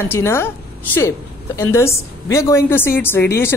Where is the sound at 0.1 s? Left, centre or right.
Centre.